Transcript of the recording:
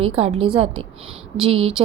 काढली जाते, जी.